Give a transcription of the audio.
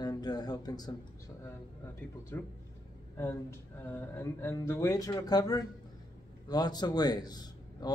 And helping some people through. And the way to recover, lots of ways.